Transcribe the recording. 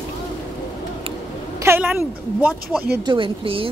Kaylan, watch what you're doing, please.